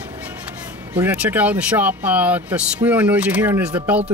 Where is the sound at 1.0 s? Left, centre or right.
Centre.